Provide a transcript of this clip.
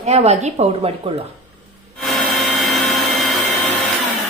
ನಯವಾಗಿ ಪೌಡ್ರ್ ಮಾಡಿಕೊಳ್ಳುವ.